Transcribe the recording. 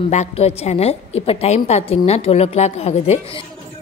Back to our channel. இப்போ time பார்த்தீங்கன்னா 12 o'clock ஆகுது.